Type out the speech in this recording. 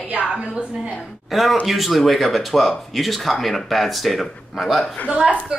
Yeah, I'm going to listen to him. And I don't usually wake up at 12. You just caught me in a bad state of my life. The last